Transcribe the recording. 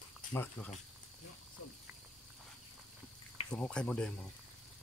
มักอยู่ครับ เนาะ ส้ม ส้มกับไข่มดแดงบ่